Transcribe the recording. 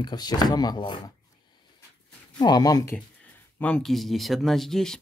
Все самое главное. Ну, а мамки здесь. Одна здесь.